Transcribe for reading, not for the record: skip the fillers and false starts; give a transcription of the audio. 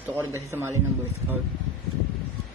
Gusto ko rin kasi sumali ng Boy Scout.